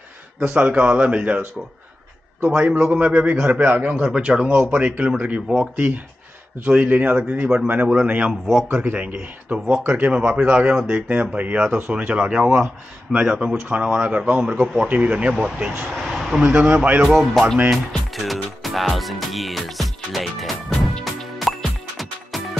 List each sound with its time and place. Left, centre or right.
0.5 s speech: centre
2.5 s speech: centre
6.7 s speech: centre
8.3 s a man's voice: centre
8.6 s a man's voice: centre
14.4 s speech: centre
15.8 s a sound: centre
16.4 s speech: centre
17.1 s a man's voice: centre
17.6 s music: centre